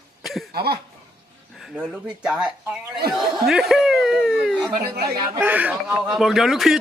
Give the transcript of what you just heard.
เอาป่ะ เดี๋ยวลูกพี่จ่าย นี่ บอกเดี๋ยวลูกพี่